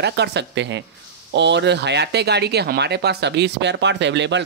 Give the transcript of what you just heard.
कर सकते हैं। और हयाते गाड़ी के हमारे पास सभी spare parts available.